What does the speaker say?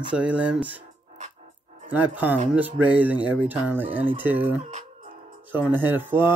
So he limps. And I pump. I'm just raising every time, like any two. So I'm gonna hit a flop.